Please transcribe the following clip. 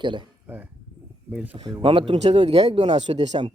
केलाय. काय बैल सफाई. मामा, तुमच्याजवळ घ्या एक दोन असू दे.